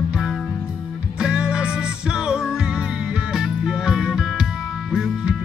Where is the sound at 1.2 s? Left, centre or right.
Centre.